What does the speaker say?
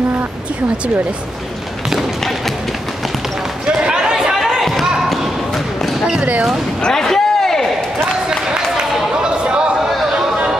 9分8秒です。大丈夫だよ。